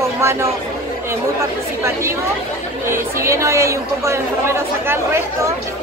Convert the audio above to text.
Humano muy participativo. Si bien hoy hay un poco de enfermeros acá, el resto.